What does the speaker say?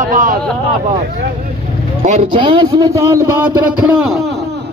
اور جائز مطالبات رکھنا۔